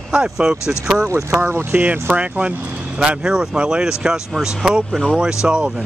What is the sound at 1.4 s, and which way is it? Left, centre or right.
Speech, right.